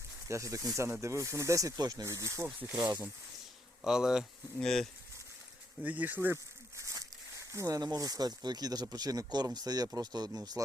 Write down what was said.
Я ще до кінця не дивився. Ну, 10 точно відійшло всіх разом. Але відійшли, ну, я не можу сказати, по якій даже причині, корм стає просто, ну,